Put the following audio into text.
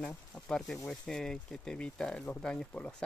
Aparte pues que te evita los daños por los